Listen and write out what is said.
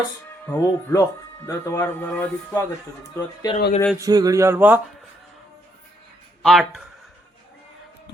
નવો બ્લોગ તમારું બધાનું સ્વાગત છે. મિત્રો, અત્યારે વાગી રહ્યા છે ઘડિયાળમાં 8.